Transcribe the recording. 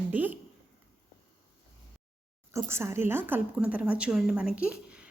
ఒకసారి ఇలా కలుపుకున్న తర్వాత చూడండి, మనకి.